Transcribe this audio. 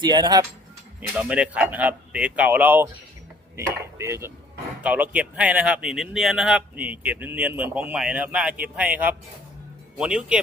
สียนะครับ นี่เราไม่ได้ขัดนะครับเปเก่าเรา นี่เปเก่าเราเก็บให้นะครับ นี่เนียนๆนะครับ นี่เก็บเนียนๆเหมือนของใหม่นะครับหน้าเก็บให้ครับ หัวนิ้วเก็บ